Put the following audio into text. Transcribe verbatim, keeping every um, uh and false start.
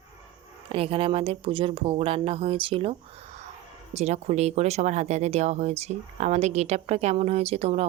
আর এখানে আমাদের পুজোর ভোগ রান্না হয়েছিল, যেটা খুলেই করে সবার হাতে হাতে দেওয়া হয়েছে। আমাদের গেট আপটা কেমন হয়েছে তোমরা।